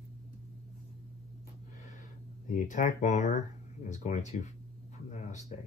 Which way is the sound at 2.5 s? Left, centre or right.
Left.